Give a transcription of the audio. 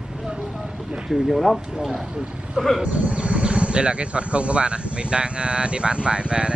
Trừ nhiều lắm. Đây là cái sọt không các bạn ạ. Mình đang đi bán vải về đây.